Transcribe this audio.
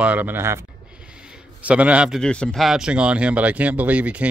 I'm gonna have to do some patching on him, but I can't believe he came.